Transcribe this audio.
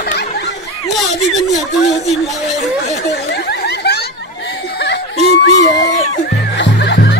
Wa di benia kelu di ma lei. Ipi ya.